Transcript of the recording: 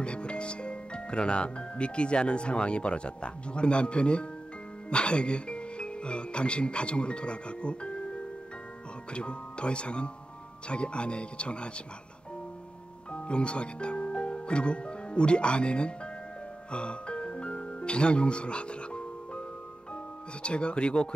해버렸어요. 그러나 믿기지 않은 상황이 벌어졌다. 그 남편이 나에게 당신 가정으로 돌아가고 그리고 더 이상은 자기 아내에게 전화하지 말라. 용서하겠다고. 그리고 우리 아내는 그냥 용서를 하더라고요. 그래서 제가 그리고 그